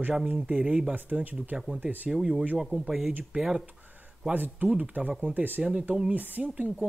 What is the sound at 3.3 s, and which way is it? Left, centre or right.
Speech, right.